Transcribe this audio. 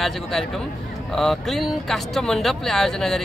आजको कार्यक्रम क्लिन काष्ठ मण्डपले आयोजना गरेको।